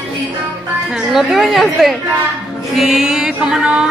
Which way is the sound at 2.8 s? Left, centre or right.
Centre.